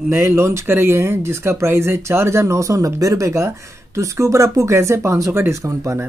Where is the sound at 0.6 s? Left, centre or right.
Right.